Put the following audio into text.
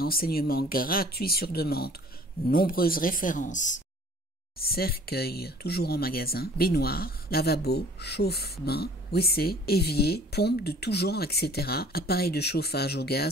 Enseignement gratuit sur demande. Nombreuses références. Cercueil, toujours en magasin, baignoire, lavabo, chauffe-main, WC, évier, pompe de tout genre, etc. Appareil de chauffage au gaz.